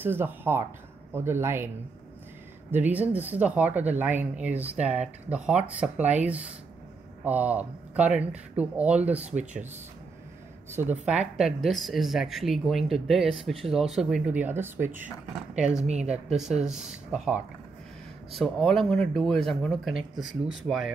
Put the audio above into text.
This is the hot or the line. The reason this is the hot or the line is that the hot supplies current to all the switches. So the fact that this is actually going to this, which is also going to the other switch, tells me that this is the hot. So all I'm going to do is I'm going to connect this loose wire.